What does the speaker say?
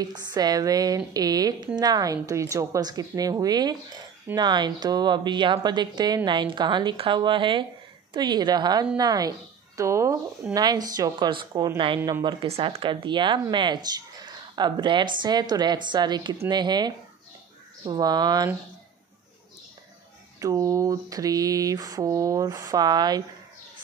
6 7 8 9। तो ये जोकर्स कितने हुए? 9। तो अभी यहाँ पर देखते हैं 9 कहाँ लिखा हुआ है, तो ये रहा 9। तो 9 जोकर्स को 9 नंबर के साथ कर दिया मैच। अब रेड्स है तो रेड्स सारे कितने हैं? 1 2 3 4 5।